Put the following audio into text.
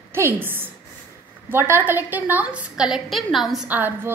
Things. What are collective nouns? Collective nouns are